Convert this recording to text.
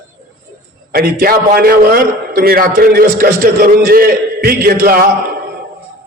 आणि त्या पाण्यावर तुम्ही रात्रंदिवस कष्ट करून जे पीक घेतला.